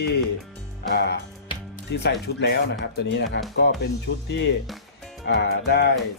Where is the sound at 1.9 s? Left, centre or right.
Left.